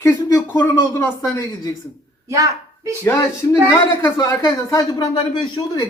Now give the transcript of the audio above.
Kesin diyor korona oldun, hastaneye gideceksin. Ya bir şey Ya şimdi ne alakası var arkadaşlar? Sadece buramda hani böyle şey olur ya.